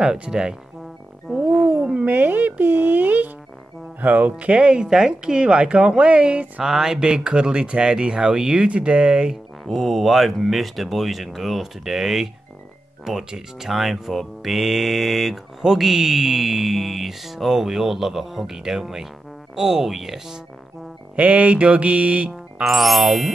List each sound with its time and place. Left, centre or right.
0.0 s speech: centre
1.3 s a sound: centre
2.0 s a woman's voice: right
6.6 s speech: centre
9.7 s speech: centre
21.2 s a woman's voice: right
22.3 s speech: centre